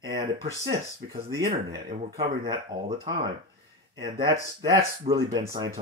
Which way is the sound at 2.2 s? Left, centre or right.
Centre.